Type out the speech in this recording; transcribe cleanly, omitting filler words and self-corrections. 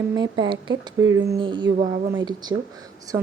Packet വിഴുങ്ങി യുവാവ് മരിച്ചു.